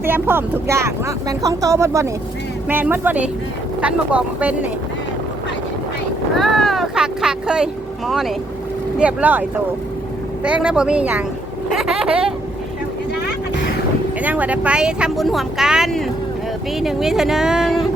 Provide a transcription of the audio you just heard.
ຕຽມພ້ອມທຸກຢ່າງເນາະ. ແມ່ນຂອງโตหมดบ่นี่ แม่นหมดบ่นี่ ขันหมากบอกหมากเบนนี่ เออ คักๆ เคย หมอนี่ เรียบร้อยโต แตงแล้วบ่มีหยัง ก็ยังว่าได้ไปทำบุญร่วมกัน ปีหนึ่งมีเทื่อหนึ่ง